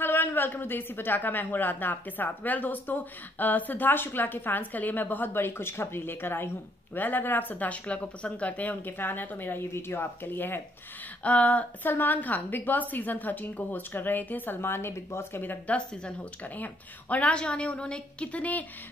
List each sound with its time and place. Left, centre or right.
0.0 s a woman's voice: left